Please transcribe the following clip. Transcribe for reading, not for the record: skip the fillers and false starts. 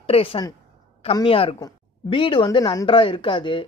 கம்மியாக இருக்கும். பீடு வந்து நன்றாக இருக்காது.